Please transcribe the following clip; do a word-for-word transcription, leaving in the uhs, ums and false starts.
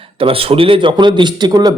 তবে শরীরে যখনই দৃষ্টি করলে।